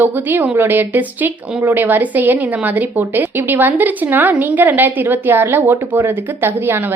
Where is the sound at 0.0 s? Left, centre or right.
Right.